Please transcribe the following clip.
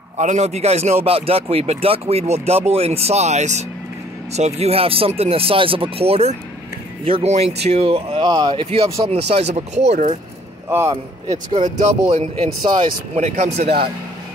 I don't know if you guys know about duckweed, but duckweed will double in size. So if you have something the size of a quarter, you're going to, if you have something the size of a quarter, it's going to double in size when it comes to that.